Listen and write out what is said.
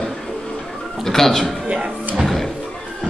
The country? Yes. Okay.